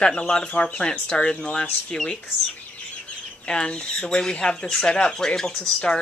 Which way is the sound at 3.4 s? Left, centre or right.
Left.